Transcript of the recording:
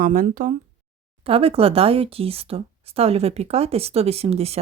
Та викладаю тісто. Ставлю випікатись 180.